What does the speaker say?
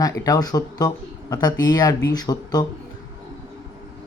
এটাও সত্য, অর্থাৎ এ আর বি সত্য।